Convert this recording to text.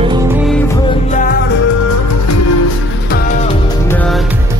Even louder, 'cause I'm not.